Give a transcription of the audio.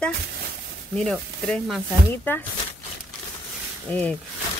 Miro, tres manzanitas.